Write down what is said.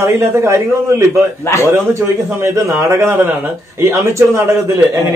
അറിയില്ലാത്ത കാര്യങ്ങളൊന്നുമില്ല. ഇപ്പൊ ഓരോന്ന് ചോദിക്കുന്ന സമയത്ത് നാടക നടനാണ്. ഈ അമച്വർ നാടകത്തില്.